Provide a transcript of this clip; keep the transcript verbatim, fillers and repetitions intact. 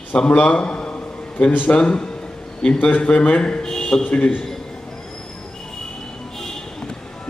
ಸಂಬಳ, pension, interest payment, subsidies.